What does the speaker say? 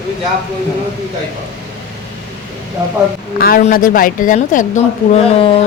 আর ওনাদের বাড়িটা জানো তো একদম পুরনো।